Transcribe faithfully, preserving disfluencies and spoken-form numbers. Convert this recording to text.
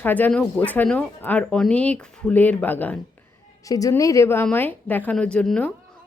সাজানো গোছানো আর অনেক ফুলের বাগান। সেজন্যেই রেবা আমায় দেখানোর জন্য।